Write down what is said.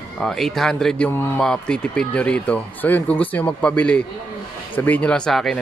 800 yung matitipid nyo rito. So yun, kung gusto nyo magpabili, sabihin nyo lang sa akin.